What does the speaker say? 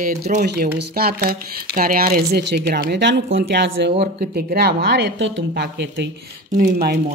Drojdie uscată care are 10 grame, dar nu contează oricâte grame are, tot un pachet nu-i mai mult.